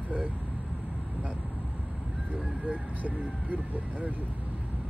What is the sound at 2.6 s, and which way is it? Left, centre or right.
Speech, right.